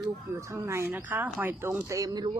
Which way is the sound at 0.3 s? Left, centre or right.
Right.